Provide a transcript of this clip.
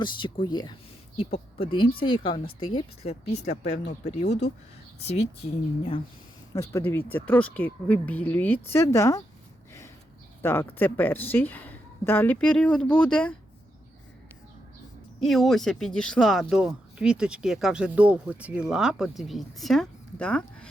Горщику є. І подивимося, яка вона стає після певного періоду цвітіння. Ось подивіться, трошки вибілюється, да? Так, це перший далі період буде. І ось я підійшла до квіточки, яка вже довго цвіла, подивіться, да?